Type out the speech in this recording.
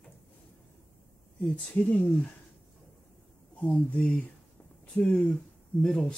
It's hitting on the two middle